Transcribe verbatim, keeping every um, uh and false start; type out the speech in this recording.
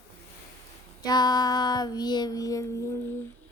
자, 위에, 위에, 위에, 위에.